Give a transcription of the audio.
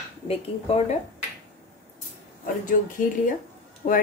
Baking powder और जो घी लिया वो।